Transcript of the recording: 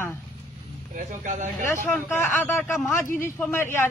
Ration card, Aadhaar card, maha jinis pho mai ya.